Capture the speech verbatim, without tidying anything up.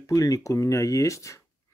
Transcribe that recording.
Пыльник у меня есть.